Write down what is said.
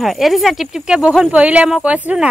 হয়, এই দিছে টিপ টিপকৈ বৰষুণ পৰিলে, মই কৈছিলোঁ নাই।